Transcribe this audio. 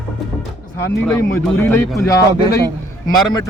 کسانی لئی، مزدوری لئی، پنجاب دے لئی مر مٹ۔